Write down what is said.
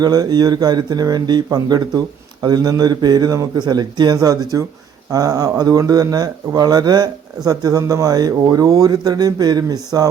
ഈ ഒരു കാര്യത്തിന് വേണ്ടി പങ്കെടുത്തു. അതിൽ നിന്നൊരു പേര് നമുക്ക് സെലക്ട് ചെയ്യാൻ സാധിച്ചു. അതുകൊണ്ട് തന്നെ വളരെ സത്യസന്ധമായി ഓരോരുത്തരുടെയും പേര് മിസ്സാ.